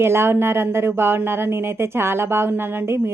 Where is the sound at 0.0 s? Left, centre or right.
Right.